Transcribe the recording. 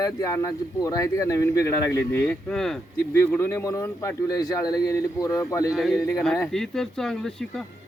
ती अण्णाची पोरं आहे ती का नवीन बिघडा लागली ती. ती बिघडू नये म्हणून पाठवले शाळेला गेलेली पोरं, कॉलेजला गेलेली का नाही. ती तर चांगलं शिका.